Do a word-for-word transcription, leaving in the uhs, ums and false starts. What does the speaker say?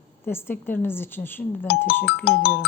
Destekleriniz için şimdiden teşekkür ediyorum.